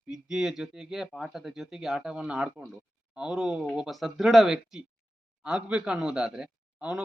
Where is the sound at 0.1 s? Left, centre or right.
Centre.